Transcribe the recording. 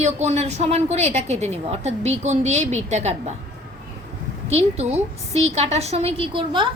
কোণের সমান করে এটা কেটে নিবা, অর্থাৎ বি কোণ দিয়েই বিটটা কাটবা। কিন্তু সি কাটার সময় কি করবা?